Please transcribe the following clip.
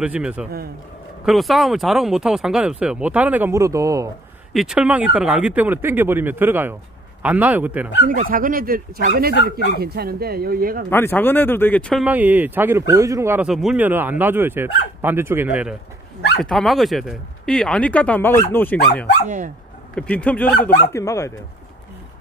벌어지면서. 예. 그리고 싸움을 잘하고 못하고 상관이 없어요. 못하는 애가 물어도 이 철망이 있다는 걸 알기 때문에 땡겨버리면 들어가요. 안 나요, 그때는. 그러니까 작은 애들끼리 괜찮은데 얘가 그래. 아니, 작은 애들도 이게 철망이 자기를 보여주는 거 알아서 물면은 안 놔줘요. 제 반대쪽에 있는 애를. 다 막으셔야 돼요. 이 아니까 다 막아 놓으신 거 아니야. 예. 그 빈틈 저런 데도 막긴 막아야 돼요.